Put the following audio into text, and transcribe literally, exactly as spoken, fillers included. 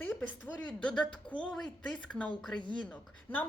Типи створюють додатковий тиск на українок. Нам.